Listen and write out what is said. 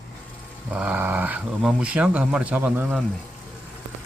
와, 어마무시한 거 한 마리 잡아 넣어놨네.